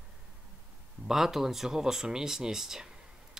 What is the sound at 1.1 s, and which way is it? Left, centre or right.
Speech, centre.